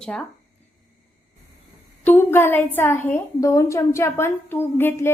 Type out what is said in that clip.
तूप घालायचं आहे. 2 चमचे आपण तूप घेतले.